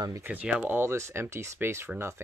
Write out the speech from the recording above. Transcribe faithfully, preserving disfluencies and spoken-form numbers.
Um, because you have all this empty space for nothing.